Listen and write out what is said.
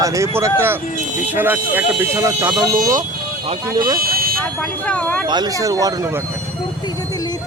আর এরপর একটা বিছানার চাদর নেবো। আর কি নেবে? আর বালিশের ওয়ার্ড নেবো একটা। কুর্তি যদি।